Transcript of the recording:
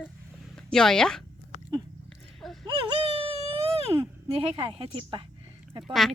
หย่อยอะ นี่ให้ใครให้ทิปไปไปป้อนให้